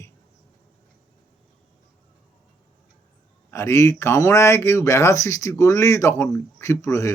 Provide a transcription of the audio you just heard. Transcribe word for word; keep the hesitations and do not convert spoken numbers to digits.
আর এই কামনায় কেউ ব্যাঘাত সৃষ্টি করলেই তখন ক্ষিপ্র হয়ে।